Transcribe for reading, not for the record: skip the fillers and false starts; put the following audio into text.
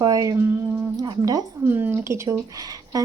আমরা কিছু।